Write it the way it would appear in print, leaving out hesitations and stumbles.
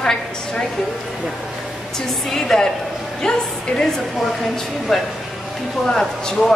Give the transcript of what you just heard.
Striking to see that, yes, it is a poor country, but people have joy.